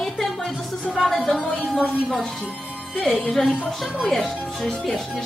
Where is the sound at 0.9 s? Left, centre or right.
Centre.